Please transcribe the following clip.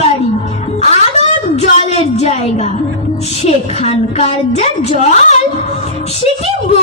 বাড়ি আদর জলের জায়গা, সেখানকার যা জল সে কি।